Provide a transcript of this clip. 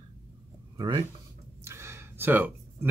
All right. So